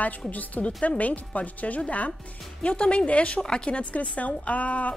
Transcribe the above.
De estudo também que pode te ajudar. E eu também deixo aqui na descrição